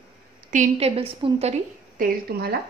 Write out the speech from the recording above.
3 tablespoon तरी तेल तुम्हाला.